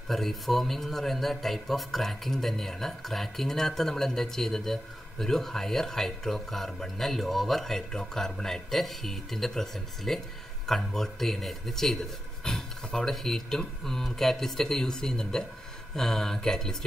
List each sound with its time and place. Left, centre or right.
0.1 s a man's voice: centre